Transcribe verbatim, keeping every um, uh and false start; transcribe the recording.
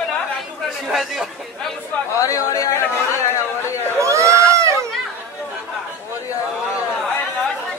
शिवाजी और ही और ही आया, और ही आया, और ही आया, और ही आया, और ही आया।